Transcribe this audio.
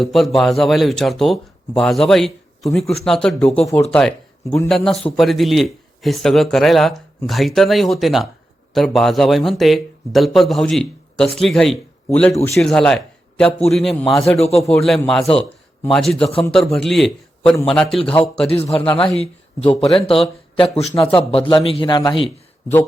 दलपत बाळजाबाईला विचारतो, बाळजाबाई, तुम्ही कृष्णाचं डोकं फोडताय, गुंडांना सुपारी दिलीये, हे सगळं करायला घाई तर नाही होते ना? तर बाळजाबाई म्हणते, दलपत भाऊजी, कसली घाई, उलट उशीर झालाय. त्या पुरीने माझं डोकं फोडलंय, माझी जखम तर भरलीये, पण मनातील घाव कधीच भरणार नाही जोपर्यंत त्या कृष्णाचा बदला मी घेणार नाही. जो.